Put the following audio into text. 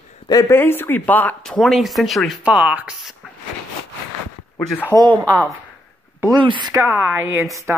They basically bought 20th Century Fox, which is home of Blue Sky and stuff.